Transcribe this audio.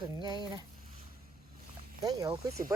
ผึ้งใหญ่นะ ยายเอ๋วคือสิบ่